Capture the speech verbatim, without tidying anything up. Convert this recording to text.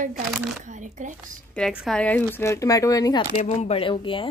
Guys हम खा रहे क्रैक्स। क्रैक्स खा रहे हैं, दूसरे टमाटो वाले नहीं खाते, अब हम बड़े हो गए हैं।